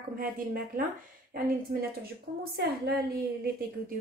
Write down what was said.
هذه الماكلة، يعني نتمنى تعجبكم وسهلة لي.